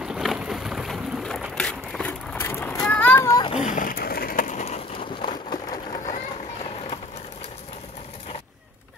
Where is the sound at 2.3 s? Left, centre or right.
Left.